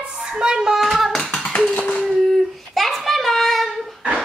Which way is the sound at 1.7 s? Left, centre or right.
Left.